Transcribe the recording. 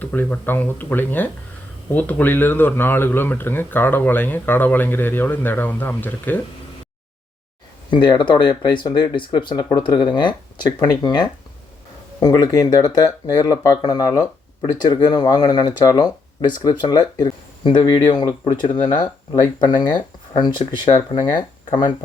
ஊத்துக்குளி வட்டம் ஊத்துக்குளிங்க. ஊத்துக்குளியிலேருந்து ஒரு 4 கிலோமீட்டருங்க காடபாளையங்க. காடபாளையங்கிற ஏரியாவில் இந்த இடம் வந்து அமைஞ்சிருக்கு. இந்த இடத்தோடைய ப்ரைஸ் வந்து டிஸ்கிரிப்ஷனில் கொடுத்துருக்குதுங்க, செக் பண்ணிக்கோங்க. உங்களுக்கு இந்த இடத்த நேரில் பார்க்கணுன்னாலும் பிடிச்சிருக்குன்னு வாங்கணும்னு நினச்சாலும் டிஸ்கிரிப்ஷனில் இருக்கு. இந்த வீடியோ உங்களுக்கு பிடிச்சிருந்ததுன்னா லைக் பண்ணுங்கள், ஃப்ரெண்ட்ஸுக்கு ஷேர் பண்ணுங்கள், கமெண்ட்.